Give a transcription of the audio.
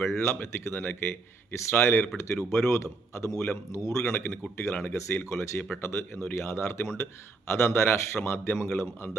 വെള്ളം എത്തിക്കുന്നതിനൊക്കെ ഇസ്രായേൽ ഏർപ്പെടുത്തിയൊരു ഉപരോധം, അതുമൂലം നൂറുകണക്കിന് കുട്ടികളാണ് ഗസയിൽ കൊല ചെയ്യപ്പെട്ടത് എന്നൊരു യാഥാർത്ഥ്യമുണ്ട്. അത് അന്താരാഷ്ട്ര മാധ്യമങ്ങളും.